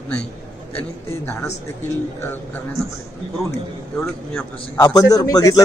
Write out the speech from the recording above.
नाही, त्यांनी ते धाडस देखील करण्याचा प्रयत्न करू नये, एवढंच मी या प्रसंगी. आपण जर बघितलं.